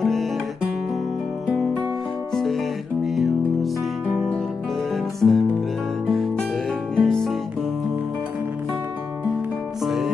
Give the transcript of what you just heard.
Tu sei il mio Signore per sempre, sei il mio Signore. Sei.